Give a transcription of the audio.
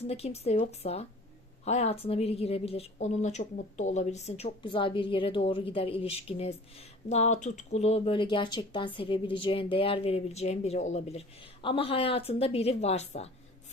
Kimse yoksa hayatına biri girebilir. Onunla çok mutlu olabilirsin. Çok güzel bir yere doğru gider ilişkiniz. Daha tutkulu, böyle gerçekten sevebileceğin, değer verebileceğin biri olabilir. Ama hayatında biri varsa.